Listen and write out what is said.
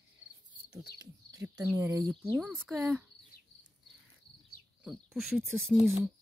Тут криптомерия японская. Пушится снизу.